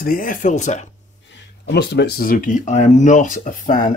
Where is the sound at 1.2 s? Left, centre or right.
Left.